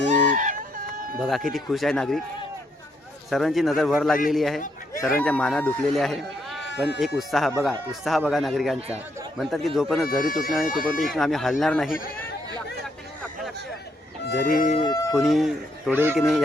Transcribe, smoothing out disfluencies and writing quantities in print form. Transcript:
बघा किती खुश आहे नागरिक. सर्वांची नजर वर लागलेली आहे, सर्वांच्या माना दुखलेल्या आहे, पण एक उत्साह बघा, उत्साह बघा नागरिकांचा. म्हणतात की जोपर्यंत जरी तुटणार नाही तोपर्यंत इथून आम्ही हलणार नाही. जरी कोणी तोडेल की नाही.